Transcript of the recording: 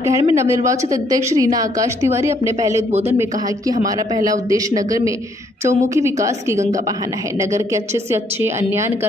शहर में नवनिर्वाचित अध्यक्ष रीना आकाश तिवारी अपने पहले उद्बोधन में कहा कि हमारा पहला उद्देश्य नगर में चौमुखी विकास की गंगा बहाना है। नगर के अच्छे से अच्छे अन्याय।